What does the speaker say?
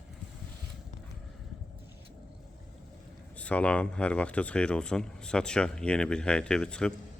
Salam, hər vaxtınız xeyir olsun. Satışa yeni bir həyət evi çıxıb.